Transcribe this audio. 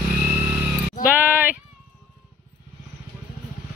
Bye.